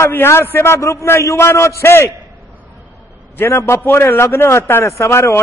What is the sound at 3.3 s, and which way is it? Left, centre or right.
A man's voice, left.